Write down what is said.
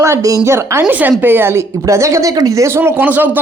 Danger అని చంపేయాలి. ఇప్పుడు అదే కదా ఇక్కడ ఈ దేశంలో కొనసాగుతున్న.